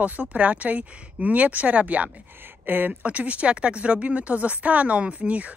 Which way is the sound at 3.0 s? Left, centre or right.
Right.